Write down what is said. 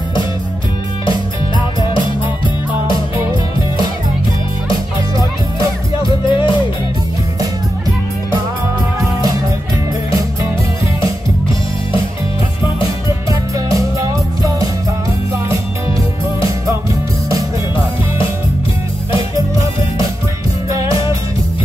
Now that I'm on my own, I saw you just the other day. How have you been gone? That's my memory back to love. Sometimes I'm overcome. Think about it. Making love in the green grass.